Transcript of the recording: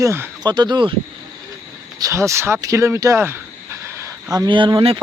কত দূর? 6-7 কিলোমিটার। আমি আর মানে।